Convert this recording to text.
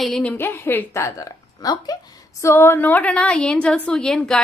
ಇಲ್ಲಿ ನಿಮ್ಗೆ ಹೇಳ್ತಾ ಇದ್ದಾರೆ. ಓಕೆ, ಸೊ ನೋಡೋಣ ಏಂಜಲ್ಸು ಏನ್.